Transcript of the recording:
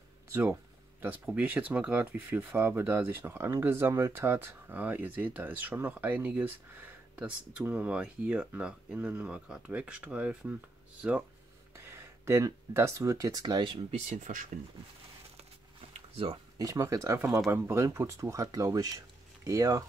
So, das probiere ich jetzt mal gerade, wie viel Farbe da sich noch angesammelt hat. Ah, ihr seht, da ist schon noch einiges. Das tun wir mal hier nach innen mal gerade wegstreifen. So, denn das wird jetzt gleich ein bisschen verschwinden. So, ich mache jetzt einfach mal beim Brillenputztuch, hat glaube ich eher